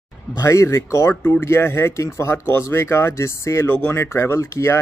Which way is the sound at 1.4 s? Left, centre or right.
Left.